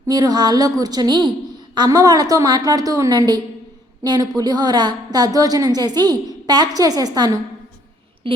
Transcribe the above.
మీరు హాల్లో కూర్చుని అమ్మ వాళ్ళతో మాట్లాడుతూ ఉండండి. నేను పులిహోర దద్దోజనం చేసి ప్యాక్ చేసేస్తాను.